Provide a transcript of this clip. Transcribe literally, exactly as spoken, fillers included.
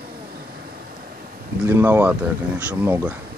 Длинноватая, конечно, много.